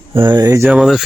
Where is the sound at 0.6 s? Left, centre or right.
Centre.